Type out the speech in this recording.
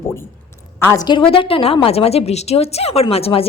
পড়ি। আজকের ওয়েদারটা না মাঝে মাঝে বৃষ্টি হচ্ছে, আবার মাঝে মাঝে।